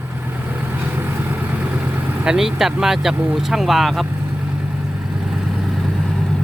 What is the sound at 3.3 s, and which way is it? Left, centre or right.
Speech, centre.